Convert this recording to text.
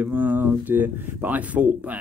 Oh dear. But I fought back.